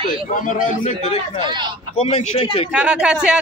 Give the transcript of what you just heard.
Կամերա էլ ունեք, դրեք նայեք։ Խո մենք չենք եկել։ Քաղաքացիական։